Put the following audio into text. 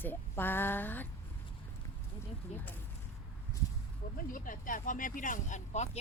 ปาด ฝนมันหยุดอ่ะจ้ะพ่อแม่พี่น้องอันขอเก็บ